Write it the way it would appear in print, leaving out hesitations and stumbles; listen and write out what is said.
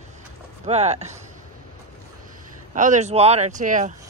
But, oh, there's water too.